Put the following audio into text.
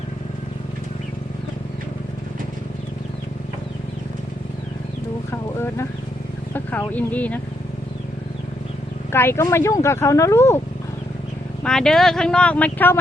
ดูเขาเอิร์ธนะ เขาอินดี้นะ ไก่ก็มายุ่งกับเขานะลูก มาเด้อข้างนอกมาเข้ามา